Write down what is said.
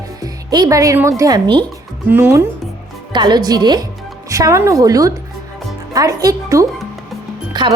এইবার এর মধ্যে আমি নুন, কালো জিরে, সামান্য হলুদ আর একটু খাবার।